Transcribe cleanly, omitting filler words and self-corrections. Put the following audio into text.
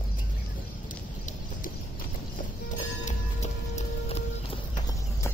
(no speech)